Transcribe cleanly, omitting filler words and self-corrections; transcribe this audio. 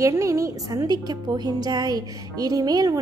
என்னை நீ சந்திக்கப் போகின்றாய். இனிமேல்.